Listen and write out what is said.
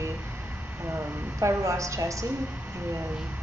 fiberglass chassis and